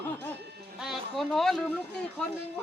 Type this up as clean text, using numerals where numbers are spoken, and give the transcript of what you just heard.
8 คนโอ้ลืมลูกหนี้คนหนึ่ง